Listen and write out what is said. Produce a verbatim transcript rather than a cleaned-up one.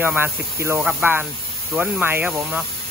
ประมาณสิบกิโลครับบ้านสวนใหม่ครับผมเนาะ